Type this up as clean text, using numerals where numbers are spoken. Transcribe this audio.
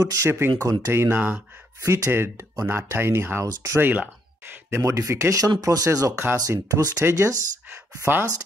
Shipping container fitted on a tiny house trailer. The modification process occurs in two stages. First,